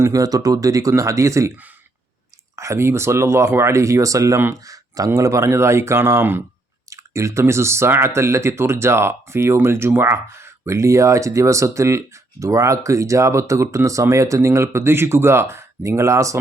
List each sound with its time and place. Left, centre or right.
0.0 s speech: right
2.6 s speech: right